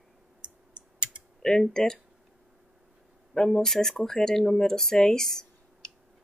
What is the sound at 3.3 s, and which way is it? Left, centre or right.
Speech, centre.